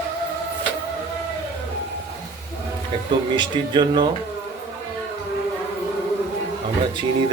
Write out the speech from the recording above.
একটু মিষ্টির জন্য আমরা চিনি।